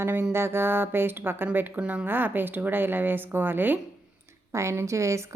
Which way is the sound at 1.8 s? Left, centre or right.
Centre.